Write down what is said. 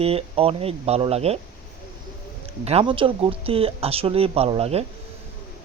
অনেক ভালো লাগে। গ্রামাঞ্চল ঘুরতে আসলে ভালো লাগে।